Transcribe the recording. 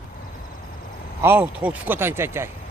아우, 더워 죽겠다, 진짜, 진짜.